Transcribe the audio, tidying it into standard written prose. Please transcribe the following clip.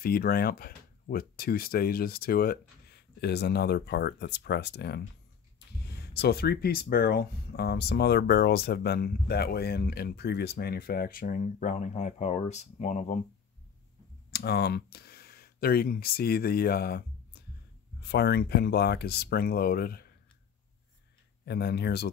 Feed ramp with two stages to it is another part that's pressed in. So a three-piece barrel. Some other barrels have been that way in previous manufacturing. Browning High Powers, one of them. There you can see the firing pin block is spring-loaded. And then here's what